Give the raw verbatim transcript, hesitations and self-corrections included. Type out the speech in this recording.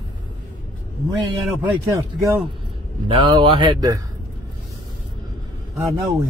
We ain't got no place else to go. No, I had to. I know we.